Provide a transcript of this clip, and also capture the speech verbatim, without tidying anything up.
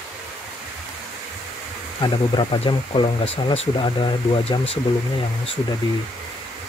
Ada beberapa jam, kalau nggak salah sudah ada dua jam sebelumnya yang sudah di.